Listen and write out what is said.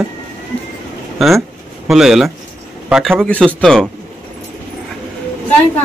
ହଁ, ଭଲ ହେଇଗଲା, ପାଖାପାଖି ସୁସ୍ଥ।